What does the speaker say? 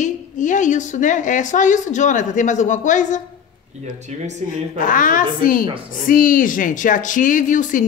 E é isso, né? É só isso, Jonathan. Tem mais alguma coisa? E ative o sininho para Ah, sim. Sim, gente. Ative o sininho.